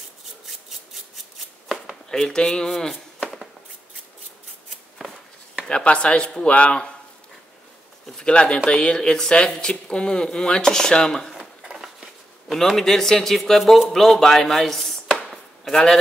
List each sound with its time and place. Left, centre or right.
0.5 s a sound: centre
2.0 s speech: centre
5.6 s speech: centre
8.2 s speech: left
11.3 s a sound: centre
12.4 s a man's voice: centre
15.2 s chop: centre